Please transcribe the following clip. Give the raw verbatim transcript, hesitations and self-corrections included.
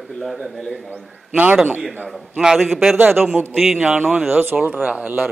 இல்லாத நிலை நாடணும். நாடணும். அதுக்கு பேர் தான் ஏதோ முக்தி ஞானம் ஏதோ சொல்கிறா எல்லாரும்.